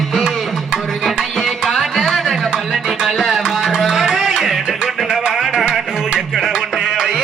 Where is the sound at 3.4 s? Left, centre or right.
Centre.